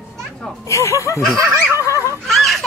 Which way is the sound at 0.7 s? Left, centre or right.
Left.